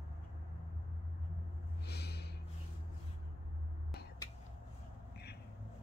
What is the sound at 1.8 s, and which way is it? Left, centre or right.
Snort, left.